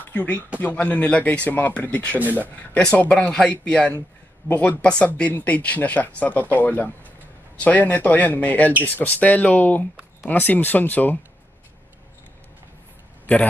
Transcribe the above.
Accurate yung ano nila guys, yung mga prediction nila. Kaya sobrang hype yan, bukod pa sa vintage na siya, sa totoo lang. So ayan, ito, ayan, may Elvis Costello, mga Simpsons, oh.